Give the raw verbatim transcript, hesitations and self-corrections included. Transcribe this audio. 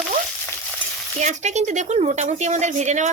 পেঁয়াজটা কিন্তু দেখুন মোটামুটি আমাদের ভেজে নেওয়া।